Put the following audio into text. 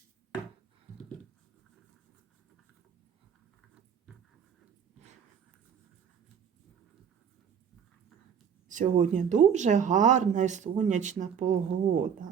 Сьогодні дуже гарна і сонячна погода.